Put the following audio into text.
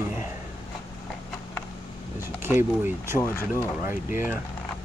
That's your cable where you charge it up right there.